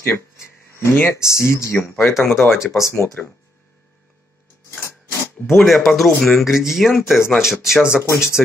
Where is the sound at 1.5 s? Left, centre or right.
Left.